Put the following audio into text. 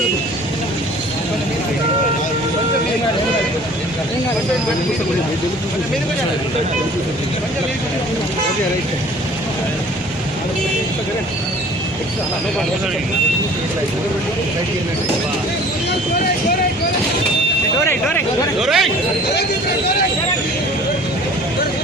Okay, right.